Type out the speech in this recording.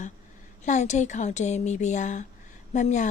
လှိုင်ထိတ်ခေါင်တင်မိဖုရားမမြ။